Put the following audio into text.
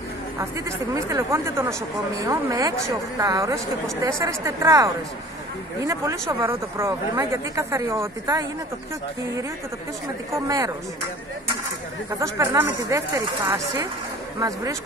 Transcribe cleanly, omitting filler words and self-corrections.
Αυτή τη στιγμή στελεχώνεται το νοσοκομείο με 6 οχτάωρες και 24 τετράωρες. Είναι πολύ σοβαρό το πρόβλημα, γιατί η καθαριότητα είναι το πιο κύριο και το πιο σημαντικό μέρος. Καθώς περνάμε τη δεύτερη φάση, μας βρίσκουν.